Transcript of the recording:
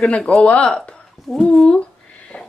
Gonna go up. Ooh.